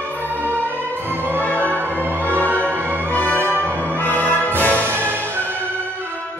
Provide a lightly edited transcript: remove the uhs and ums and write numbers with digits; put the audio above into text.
(no speech)